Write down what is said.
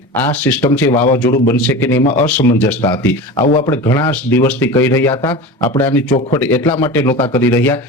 આ સિસ્ટમ છે વાવાઝોડું બનશે કે નહીં એમાં અસમંજસતા હતી. આવું આપણે ઘણા દિવસથી કહી રહ્યા હતા. આપણે આની ચોખવટ એટલા માટે નહોતા કરી રહ્યા.